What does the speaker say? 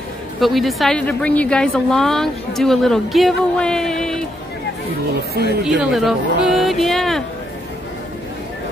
But we decided to bring you guys along, do a little giveaway. Eat a little food. Eat a little food, yeah.